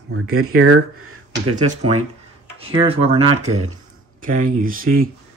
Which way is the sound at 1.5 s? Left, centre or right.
Right.